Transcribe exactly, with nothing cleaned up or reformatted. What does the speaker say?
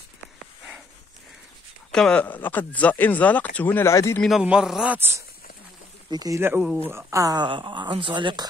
كما لقد انزلقت هنا العديد من المرات لكي لا أنزلق.